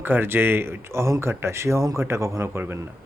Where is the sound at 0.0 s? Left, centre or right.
Right.